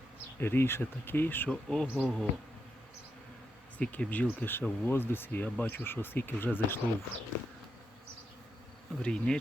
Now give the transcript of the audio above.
Рій ще такий, що ого-го. Скільки бджілки ще в воздусі, я бачу, що скільки вже зайшло в рійничок.